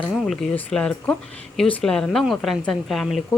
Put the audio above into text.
உங்களுக்கு யூஸ்ஃபுல்லாக இருக்கும். யூஸ்ஃபுல்லாக இருந்தால் உங்கள் ஃப்ரெண்ட்ஸ் அண்ட் ஃபேமிலிக்கும்.